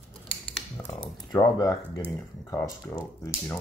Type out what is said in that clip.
Now, the drawback of getting it from Costco is you don't